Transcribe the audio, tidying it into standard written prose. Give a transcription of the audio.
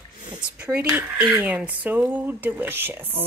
It's pretty and so delicious.